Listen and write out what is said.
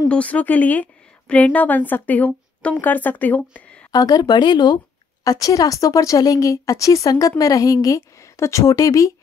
दूसरों के लिए प्रेरणा बन सकते हो, तुम कर सकते हो। अगर बड़े लोग अच्छे रास्तों पर चलेंगे, अच्छी संगत में रहेंगे, तो छोटे भी।